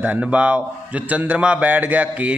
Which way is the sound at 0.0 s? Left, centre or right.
Centre.